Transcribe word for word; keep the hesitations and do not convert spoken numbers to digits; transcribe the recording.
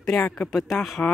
Spre a căpăta